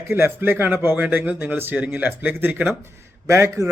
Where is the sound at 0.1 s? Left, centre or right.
Right.